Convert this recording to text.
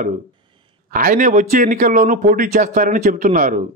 ఆయనే వచ్చే ఎన్నికల్లోనూ పోటీ చేస్తారని చెబుతున్నారు.